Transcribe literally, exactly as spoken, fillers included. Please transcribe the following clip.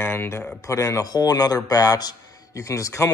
And put in a whole nother batch. You can just come